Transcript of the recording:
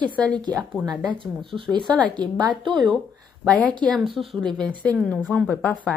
Esaliki apona date mosusu, esalaki bato oyo bayaki ya mosusu le 25 novembre pa.